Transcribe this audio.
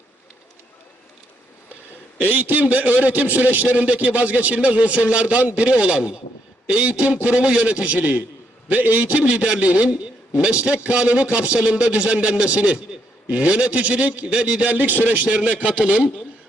Eğitim ve öğretim süreçlerindeki vazgeçilmez unsurlardan biri olan eğitim kurumu yöneticiliği ve eğitim liderliğinin meslek Kanunu kapsamında düzenlenmesini, yöneticilik ve liderlik süreçlerine katılım,